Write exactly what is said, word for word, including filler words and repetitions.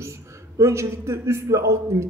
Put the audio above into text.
Öncelikle üst ve alt limit.